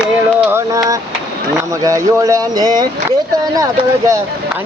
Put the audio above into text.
ಹೇಳೋಣ. ನಮಗ ಏಳನೇ ವೇತನದೊಳಗ.